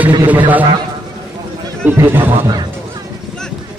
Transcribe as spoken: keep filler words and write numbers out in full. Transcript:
Tidak masalah. Itu apa?